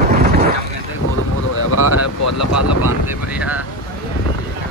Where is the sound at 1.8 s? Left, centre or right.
Left.